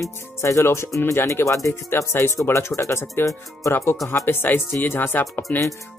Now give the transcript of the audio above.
Size वाले option में जाने के बाद देख सकते हैं आप साइज को बड़ा छोटा कर सकते हो और आपको कहाँ पे साइज चाहिए जहाँ से आप अपने।